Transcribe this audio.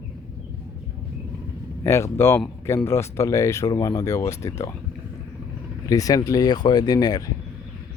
একদম কেন্দ্রস্থলে এই সুরমা নদী অবস্থিত। রিসেন্টলি কয়েকদিনের।